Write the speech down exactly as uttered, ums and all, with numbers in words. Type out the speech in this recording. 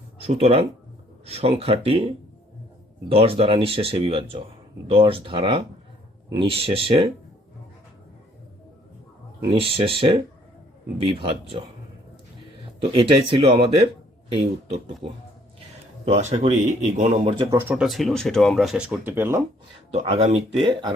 সুতরাং সংখ্যাটি দশ দ্বারা নিঃশেষে বিভাজ্য, দশ ধারা নিঃশেষে নিঃশেষে বিভাজ্য। তো এটাই ছিল আমাদের এই উত্তরটুকু। তো আশা করি এই গ নম্বর যে প্রশ্নটা ছিল, সেটাও আমরা শেষ করতে পারলাম। তো আগামীতে আর।